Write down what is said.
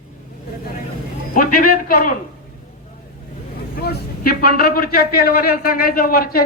बुद्धिभेद करून की पंढरपूरच्या टेलवाल्याला सांगायचं वरच्या.